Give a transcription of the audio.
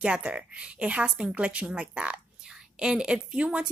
It has been glitching like that. And if you want to